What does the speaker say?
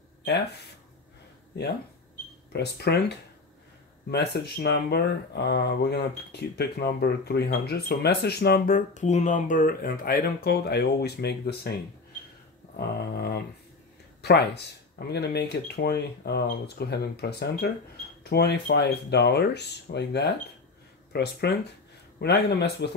F, yeah, press print. Message number, we're gonna pick number 300. So message number, PLU number, and item code, I always make the same. Price, I'm gonna make it 20, let's go ahead and press enter. $25, like that. Press print. We're not gonna mess with